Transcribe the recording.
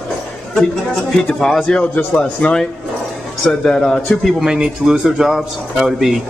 Pete DeFazio just last night said that two people may need to lose their jobs. That would be